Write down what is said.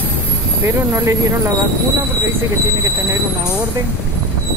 Pero no le dieron la vacuna porque dice que tiene que tener una orden.